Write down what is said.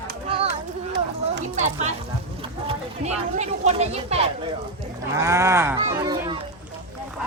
28ไป นี่ลุ้นให้ทุกคนได้28 อ่า